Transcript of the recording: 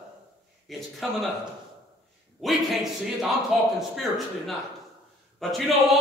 It's coming up. We can't see it. I'm talking spiritually tonight. But you know what?